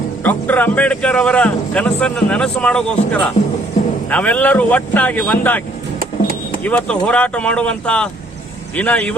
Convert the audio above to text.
Doctor Ambedkar ಅವರ ಕನಸನ್ನು ನನಸು ಮಾಡೋಗೋಸ್ಕರ ನಾವೆಲ್ಲರೂ ಒಟ್ಟಾಗಿ ಒಂದಾಗಿ ಇವತ್ತು ಹೋರಾಟ ಮಾಡುವಂತ ದಿನ.